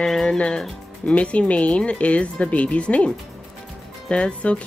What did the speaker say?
And Missy Maine is the baby's name. That's so